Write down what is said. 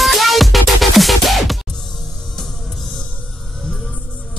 (no speech)